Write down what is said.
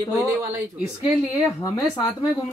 तो इसके लिए हमें साथ में घूमना।